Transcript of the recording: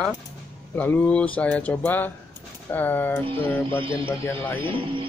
Lalu saya coba ke bagian-bagian lain.